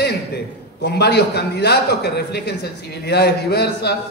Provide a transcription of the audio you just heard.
Con varios candidatos que reflejen sensibilidades diversas.